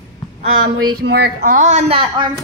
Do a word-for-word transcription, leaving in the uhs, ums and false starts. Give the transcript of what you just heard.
Um, we can work on that arm.